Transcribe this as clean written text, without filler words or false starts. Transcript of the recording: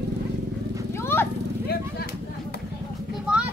หยุด พี่มอส